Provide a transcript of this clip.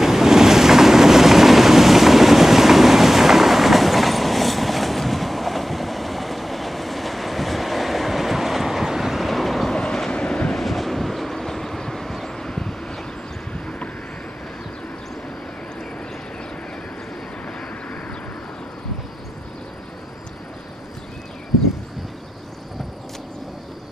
(no speech)